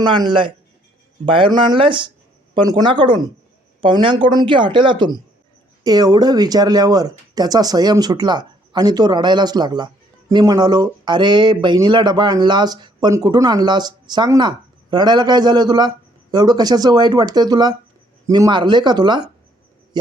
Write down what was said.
आणलाय. बाहेरून आणलायस? पण कुणाकडून? पाहुण्यांकडून की हॉटेलातून? एवढं विचारल्यावर त्याचा संयम सुटला आणि तो रडायलाच लागला. मी म्हणालो, अरे, बहिणीला डबा आणलास, पण कुठून आणलास सांग ना. रडायला काय झालं तुला? एवढं कशाचं वाईट वाटतंय तुला? मी मारले का तुला?